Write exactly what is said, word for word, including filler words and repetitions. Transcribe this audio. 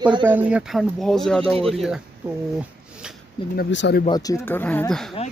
पर पहन लिया, ठंड बहुत ज़्यादा हो रही है तो, लेकिन अभी सारी बातचीत कर रहे हैं इधर।